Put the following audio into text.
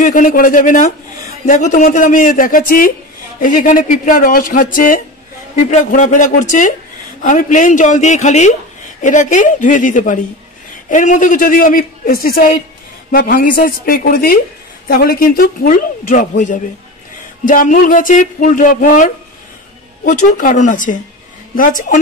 এখানে করা যাবে না। দেখো তোমাদের আমি দেখাচ্ছি, এই যেখানে পিঁপড়া রস খাচ্ছে, পিঁপড়া ঘোরাফেরা করছে। আমি প্লেন জল দিয়ে খালি এটাকে ধুয়ে দিতে পারি। এর মধ্যে যদি আমি পেস্টিসাইড বা ফাঙ্গিসাইড স্প্রে করে দিই তাহলে কিন্তু ফুল ড্রপ হয়ে যাবে। জামরুল গাছে ফুল ড্রপ হওয়ার প্রচুর কারণ আছে। গাছ।